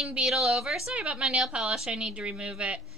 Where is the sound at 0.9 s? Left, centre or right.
Right.